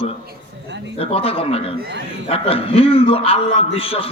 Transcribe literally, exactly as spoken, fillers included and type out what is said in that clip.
এ কথা কর না কেন? একটা হিন্দু আল্লাহ বিশ্বাস।